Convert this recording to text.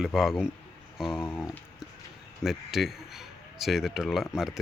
ഭാഗവും നെറ്റ് ചെയ്തിട്ടുള്ള മരത്തിൽ.